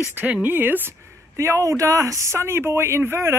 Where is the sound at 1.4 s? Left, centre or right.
Right.